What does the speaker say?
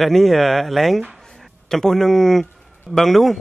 នេះលែងចំពោះនឹងបឹងនោះ។